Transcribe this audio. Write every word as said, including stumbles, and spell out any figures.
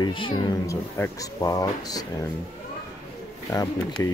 And Xbox and applications.